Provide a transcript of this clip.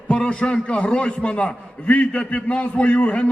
Порошенка Гройсмана війде під назвою.